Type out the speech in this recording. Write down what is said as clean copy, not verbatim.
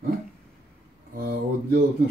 А? А вот дело в том,